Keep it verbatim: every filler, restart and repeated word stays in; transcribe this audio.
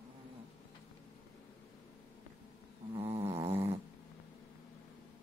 (no speech)